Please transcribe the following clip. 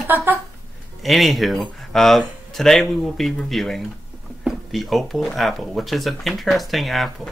Anywho, today we will be reviewing the Opal apple, which is an interesting apple.